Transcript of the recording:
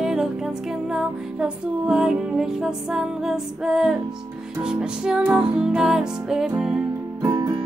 Doch ganz genau, dass du eigentlich was anderes willst. Ich wünsch dir noch ein geiles Leben.